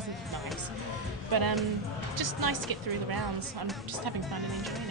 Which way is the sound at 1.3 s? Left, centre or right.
Right.